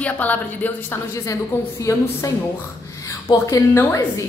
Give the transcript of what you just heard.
E a palavra de Deus está nos dizendo: confia no Senhor, porque não existe.